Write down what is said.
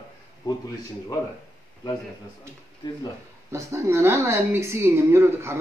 བུད་པུ་ལིས་ཕྱིན་རེད་བ་ལ། ལགས་ལགས་ལགས། དེ་ལ། ལགས་སོ། ད་ང་རང་ལ་དམིགས་བསལ་གྱི་ཉམས་མྱོང་རེད་ག་རེ།